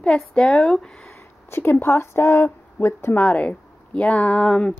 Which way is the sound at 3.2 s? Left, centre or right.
Left.